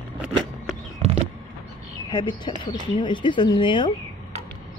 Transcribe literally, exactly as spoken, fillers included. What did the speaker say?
Habitat for the snail. Is this a nail?